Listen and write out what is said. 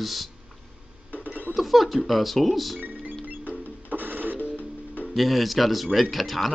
What the fuck, you assholes? Yeah, he's got his red katana.